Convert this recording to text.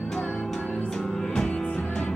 Lovers.